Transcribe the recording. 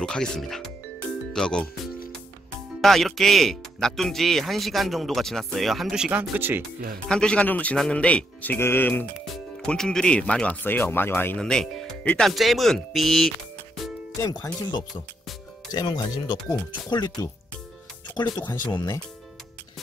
하겠습니다. Go go. 자, 이렇게 놔둔 지 1시간 정도가 지났어요. 한두 시간? 그치? 네. 한두 시간 정도 지났는데 지금 곤충들이 많이 왔어요. 많이 와 있는데 일단 잼은 삐. 잼 관심도 없어. 잼은 관심도 없고 초콜릿도 관심 없네.